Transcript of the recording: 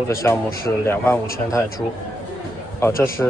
的项目是25,000泰铢。这是。